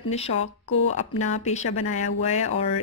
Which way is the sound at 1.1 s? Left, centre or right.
Centre.